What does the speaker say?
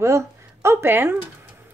Will open.